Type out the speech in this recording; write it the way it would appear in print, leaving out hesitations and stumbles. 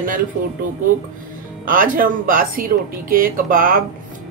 Channel food to cook. आज हम बासी रोटी के कबाब।